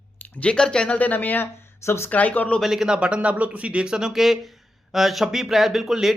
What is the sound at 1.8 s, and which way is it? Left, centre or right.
Speech, left.